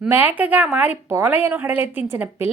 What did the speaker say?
మేకగా మారి పోలయ్యను హడలెత్తించిన పిల్ల.